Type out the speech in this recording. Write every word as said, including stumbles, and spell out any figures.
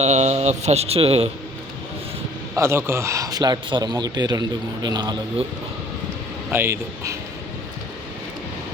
First అదొక platform, ఒకటి రెండు మూడు నాలుగు ఐదు.